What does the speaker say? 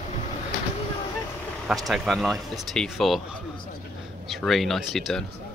Hashtag van life, this T4. It's really nicely done.